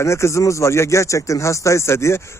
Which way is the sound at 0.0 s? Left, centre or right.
Left.